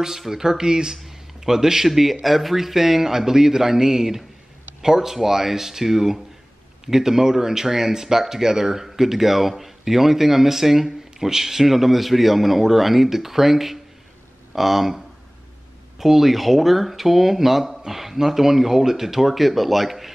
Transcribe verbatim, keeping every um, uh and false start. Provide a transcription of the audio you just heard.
For the Kirkeys. But this should be everything I believe that I need parts-wise to get the motor and trans back together, good to go. The only thing I'm missing, which as soon as I'm done with this video, I'm gonna order, I need the crank um, pulley holder tool, not, not the one you hold it to torque it, but like